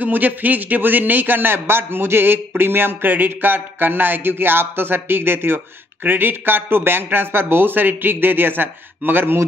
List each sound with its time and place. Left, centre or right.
0.0 s a man's voice: right